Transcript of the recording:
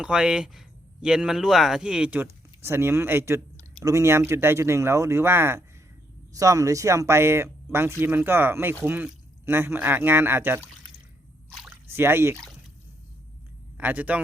คอย เย็นมันรั่วที่จุดสนิมไอจุดอลูมิเนียมจุดใดจุดหนึ่งแล้ว หรือว่า ซ่อมหรือเชื่อมไปบางทีมันก็ไม่คุ้มนะมันอาจงานอาจจะ เสียอีก อาจจะต้อง